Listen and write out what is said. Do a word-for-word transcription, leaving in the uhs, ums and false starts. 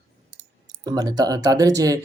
মানে তাদের যে।